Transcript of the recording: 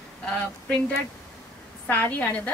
Printed സാരിയാണിത്.